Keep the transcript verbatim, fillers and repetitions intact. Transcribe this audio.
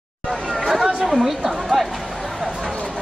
高橋君も行ったの？はい。